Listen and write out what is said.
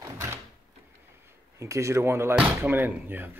In case you don't want the light coming in, you have